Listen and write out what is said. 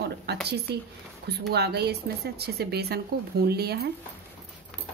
और अच्छी सी खुशबू आ गई है इसमें से। अच्छे से बेसन को भून लिया है।